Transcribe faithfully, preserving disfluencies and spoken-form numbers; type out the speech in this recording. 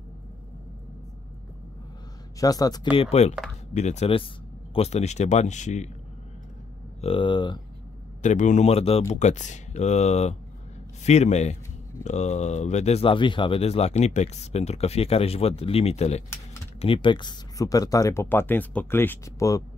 Și asta îți scrie pe el. Bineînțeles, costă niște bani și uh, trebuie un număr de bucăți. Uh, firme, uh, vedeți la Wiha, vedeți la Knipex, pentru că fiecare își văd limitele. Knipex super tare pe patenți, pe clești, pe